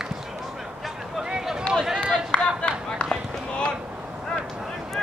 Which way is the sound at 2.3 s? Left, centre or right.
Left.